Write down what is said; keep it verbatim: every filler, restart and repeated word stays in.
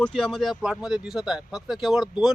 गोष्टी यामध्ये या प्लॉटमध्ये दिसत आहे. फक्त केवळ दोन.